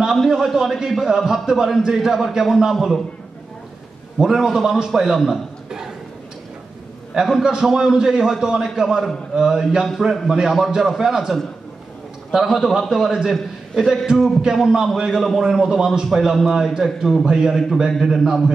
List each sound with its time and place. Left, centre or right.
0.3 s a man's voice: centre
4.2 s a man's voice: centre
7.2 s a man's voice: centre
14.4 s a man's voice: centre